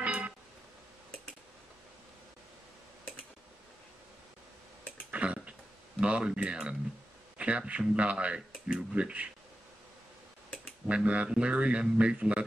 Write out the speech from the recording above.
Cut. Not again. Caption guy, you bitch. When that Larry and Mayflet